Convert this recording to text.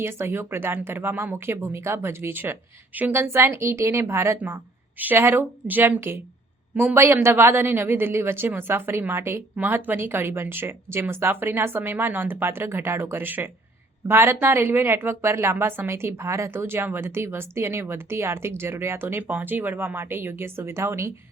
સહયોગ પ્રદાન કરવામાં મુખ્ય ભૂમિકા ભજવી છે. શિંકનસેન E10 એ ભારતમાં શહેરો જેમ કે મુંબઈ, અમદાવાદ અને નવી દિલ્હી વચ્ચે મુસાફરી માટે મહત્વની કડી બનશે, જે મુસાફરીના સમયમાં નોંધપાત્ર ઘટાડો કરશે. ભારતના રેલવે નેટવર્ક પર લાંબા સમયથી ભાર હતો, જ્યાં વધતી વસ્તી અને વધતી આર્થિક જરૂરિયાતોને પહોંચી વળવા માટે યોગ્ય સુવિધાઓની.